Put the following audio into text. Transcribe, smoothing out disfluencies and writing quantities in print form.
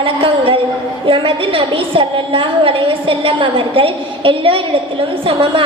வழக்கங்கள். நமது நபி ஸல்லல்லாஹு அலைஹி வஸல்லம் அவர்கள் எல்லோரிடத்திலும் சமமாக.